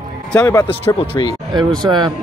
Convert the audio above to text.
Tell me about this Triple Tree. It was